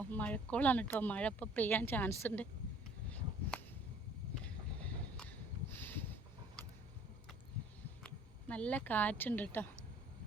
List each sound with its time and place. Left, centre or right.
0.0 s speech: centre
4.4 s a sound: centre
8.0 s speech: centre